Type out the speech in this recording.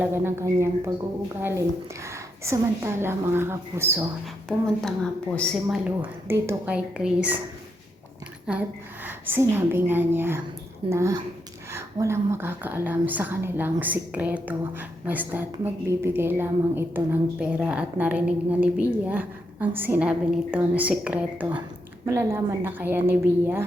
Ng kanyang pag-uugali. Samantala, mga kapuso, pumunta nga po si Malu dito kay Chris at sinabi nga niya na walang makakaalam sa kanilang sikreto basta't magbibigay lamang ito ng pera, at narinig nga ni Bia ang sinabi nito na sikreto. Malalaman na kaya ni Bia?